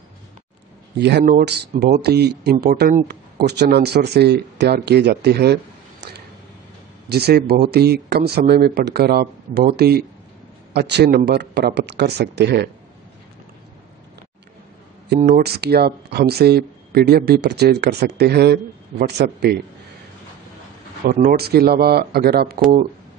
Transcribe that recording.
यह नोट्स बहुत ही important question answer से तैयार किए जाते हैं, जिसे बहुत ही कम समय में पढ़कर आप बहुत ही अच्छे नंबर प्राप्त कर सकते हैं। इन नोट्स की आप हमसे PDF भी परचेज कर सकते हैं व्हाट्सएप पे। और नोट्स के अलावा अगर आपको